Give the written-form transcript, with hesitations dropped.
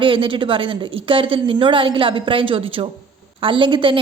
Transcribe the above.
എഴുന്നേറ്റിട്ട് പറയുന്നുണ്ട്, ഇക്കാര്യത്തിൽ നിന്നോട് ആരെങ്കിലും അഭിപ്രായം ചോദിച്ചോ? അല്ലെങ്കിൽ തന്നെ.